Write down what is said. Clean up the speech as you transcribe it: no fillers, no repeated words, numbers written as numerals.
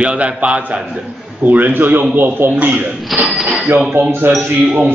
要在发展的，古人就用过风力了，用风车去用。